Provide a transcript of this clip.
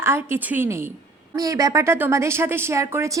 আর কিছুই নেই। আমি এই ব্যাপারটা তোমাদের সাথে শেয়ার করেছি।